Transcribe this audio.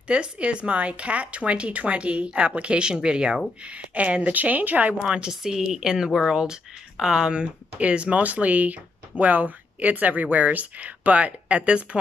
This is my CAT 2020 application video, and the change I want to see in the world is mostly, well, it's everywhere's, but at this point,